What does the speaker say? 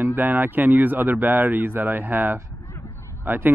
And then I can use other batteries that I have. I think.